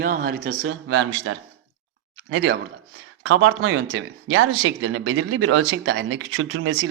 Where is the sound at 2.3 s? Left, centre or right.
Right.